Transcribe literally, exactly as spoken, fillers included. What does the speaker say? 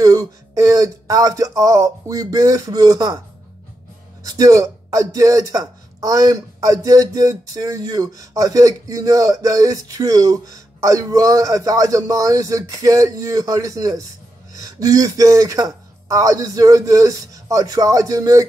And after all we've been through, huh? Still, I did, huh? I'm addicted to you. I think you know that it's true. I run a thousand miles to get you, listeners. Do you think huh, I deserve this? I try to make